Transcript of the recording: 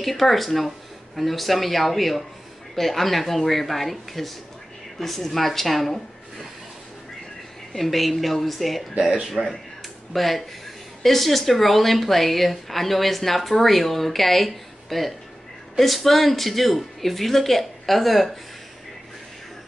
It personal. I know some of y'all will, but I'm not going to worry about it because this is my channel. And Babe knows that. That's right. But it's just a role and play. I know it's not for real, okay? But it's fun to do. If you look at other